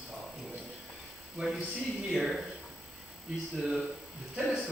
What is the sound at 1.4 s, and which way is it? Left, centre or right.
Speech, centre.